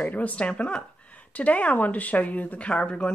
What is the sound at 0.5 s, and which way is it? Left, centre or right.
A woman's voice, centre.